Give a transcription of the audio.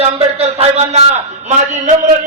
आंबेडकर साहेबांना माझी नम्र.